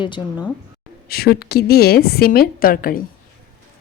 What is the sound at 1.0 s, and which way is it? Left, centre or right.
A woman's voice, left.